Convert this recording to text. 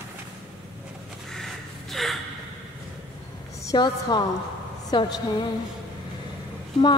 小仓、小陈、马。